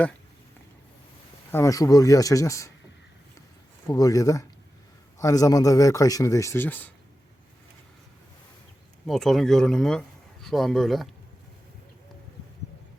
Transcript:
Hemen şu bölgeyi açacağız. Bu bölgede. Aynı zamanda V kayışını değiştireceğiz. Motorun görünümü şu an böyle.